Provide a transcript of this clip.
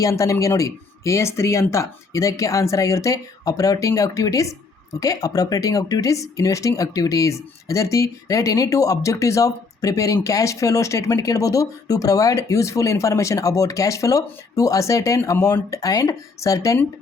ಅಂತ ನಿಮಗೆ ನೋಡಿ, AS 3 ಅಂತ. ಇದಕ್ಕೆ ಆನ್ಸರ್ ಆಗಿರುತ್ತೆ operating activities, okay, operating activities, investing activities. ಅದೇ ರೀತಿ write any two objectives of preparing cash flow statement ಕೇಳ್ಬೋದು. To provide useful information about cash flow, to ascertain amount and certain.